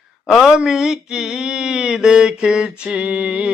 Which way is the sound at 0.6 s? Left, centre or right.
Centre.